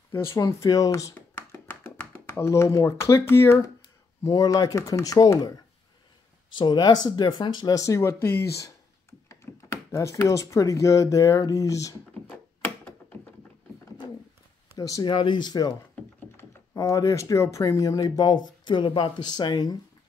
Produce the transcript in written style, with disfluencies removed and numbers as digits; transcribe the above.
This one feels a little more clickier, more like a controller. So that's the difference. Let's see what these, that feels pretty good there. These, let's see how these feel. Oh, they're still premium. They both feel about the same.